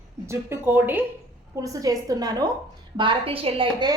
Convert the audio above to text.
జుట్టు కోడి పులుసు చేస్తున్నాను. భారతీ షెల్ అయితే.